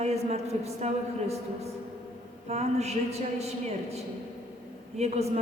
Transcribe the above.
Zmartwychwstały Chrystus, Pan życia i śmierci. Jego